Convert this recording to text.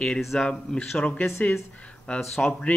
Air is a mixture of gases. Soft drink.